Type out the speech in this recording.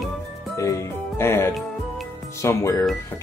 A ad somewhere.